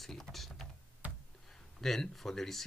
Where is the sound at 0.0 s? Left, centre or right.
Centre.